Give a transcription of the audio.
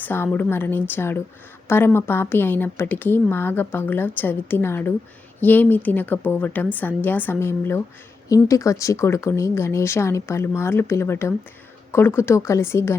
సాంబుడు మరణించాడు. పరమ పాపి అయినప్పటికీ మాఘ బహుళ చవితినాడు ఏమీ తినకపోవటం, సంధ్యా సమయంలో ఇంటికొచ్చి కొడుకుని గణేశా అని పలుమార్లు పిలవటం, కొడుకుతో కలిసి.